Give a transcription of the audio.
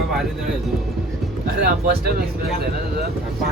भारी नाही तू. अरे, first time experience आहे ना तुझा?